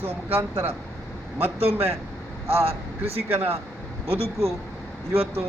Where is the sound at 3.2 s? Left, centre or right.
Right.